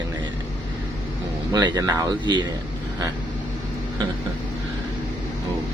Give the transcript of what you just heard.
ยังไงเนี่ย โอ้เมื่อไหร่จะหนาวสักทีเนี่ยฮะ โอ้